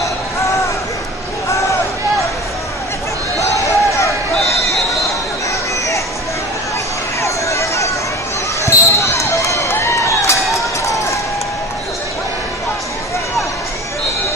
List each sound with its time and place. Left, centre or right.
3.3 s basketball bounce: left
7.2 s a sound: left
8.6 s basketball bounce: left
9.7 s run: left